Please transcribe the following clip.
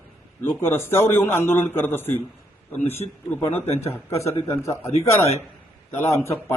लोक रस्त्यावर येऊन आंदोलन करत असतील तर निश्चित रूपानं त्यांच्या हक्कासाठी त्यांचा अधिकार आहे, त्याला आमचा.